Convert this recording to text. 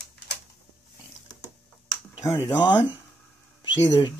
Turn it on. See, there's